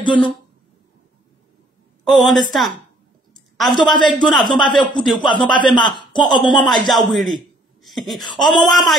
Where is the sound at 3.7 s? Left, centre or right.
Centre.